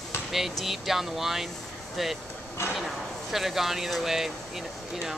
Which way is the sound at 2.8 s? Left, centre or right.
Centre.